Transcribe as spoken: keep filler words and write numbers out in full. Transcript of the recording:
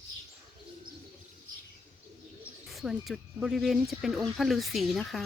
ส่วนจุดบริเวณนี้จะเป็นองค์พระฤาษีนะคะ